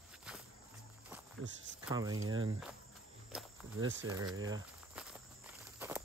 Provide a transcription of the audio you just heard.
This is coming in this area.